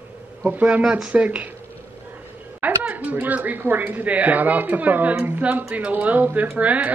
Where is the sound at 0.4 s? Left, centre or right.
Right.